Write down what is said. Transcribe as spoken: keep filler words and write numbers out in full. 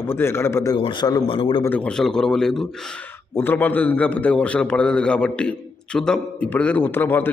కాకపోతే ఎక్కడ పెద్దగా వర్షాలు, మనం కూడా పెద్దగా వర్షాలు కురవలేదు. ఉత్తర భారత ఇంకా పెద్దగా వర్షాలు పడలేదు కాబట్టి చూద్దాం. ఇప్పటికైతే ఉత్తర భారత.